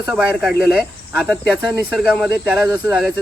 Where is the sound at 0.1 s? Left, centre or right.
Centre.